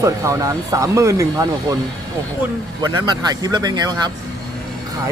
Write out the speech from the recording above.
สดข่าวนั้น 31,000 กว่าคน โอ้โหวันนั้นมาถ่ายคลิปแล้วเป็นไงบ้างครับ ขาย